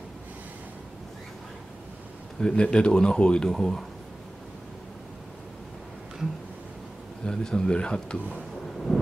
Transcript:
Let the owner hold, you don't hold. Yeah, this one very hard to.